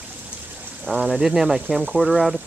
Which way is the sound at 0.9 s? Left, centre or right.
Right.